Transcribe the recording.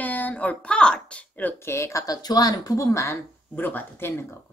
Or part 이렇게 각각 좋아하는 부분만 물어봐도 되는 거고.